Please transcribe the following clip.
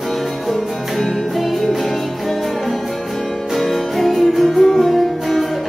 คนที่ไม่มีค่า ให้รู้ว่าตัว